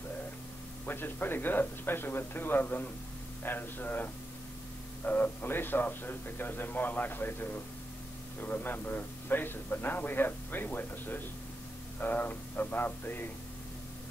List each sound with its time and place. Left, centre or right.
0.8 s a man's voice: left